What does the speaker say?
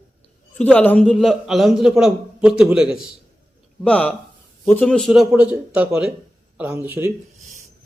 শুধু আলহামদুলিল্লাহ আলহামদুলিল্লাহ পড়তে ভুলে গেছে, বা প্রথমে সূরা পড়েছে তারপরে আলহামদুলিল্লাহ শরীফ।